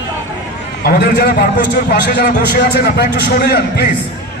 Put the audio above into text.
আমাদের যারা বারপোস্টের পাশে যারা বসে আছেন আপনারা একটু সরে যান প্লিজ।